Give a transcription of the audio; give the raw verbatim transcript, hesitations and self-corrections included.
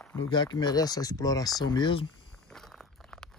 Lugar que merece a exploração mesmo.